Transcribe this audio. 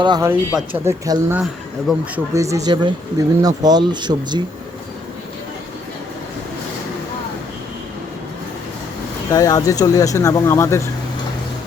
হাড়ি, বাচ্চাদের খেলনা এবং শোপিস হিসেবে বিভিন্ন ফল সবজি। তাই আজই চলে আসুন এবং আমাদের।